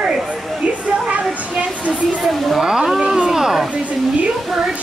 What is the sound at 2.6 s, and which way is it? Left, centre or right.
Speech, centre.